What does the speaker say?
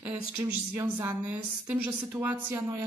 z czymś związany, z tym, że sytuacja no,